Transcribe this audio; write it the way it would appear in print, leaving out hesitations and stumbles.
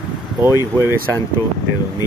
Hoy, Jueves Santo de